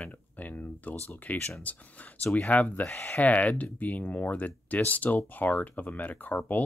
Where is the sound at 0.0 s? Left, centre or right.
Left.